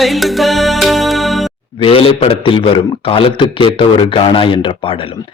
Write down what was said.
வேலை படத்தில் வரும் காலத்துக்கேத்த ஒரு கானா என்ற பாடலும்.